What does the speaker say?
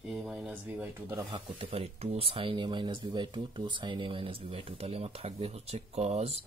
A minus B by two দ্বারা ভাগ করতে পারি, two sine A minus B by two, two sine A minus B by two। তাহলে আমার থাকবে হচ্ছে কজ।